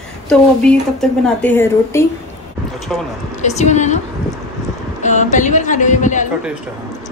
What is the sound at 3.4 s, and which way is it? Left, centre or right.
Speech, left.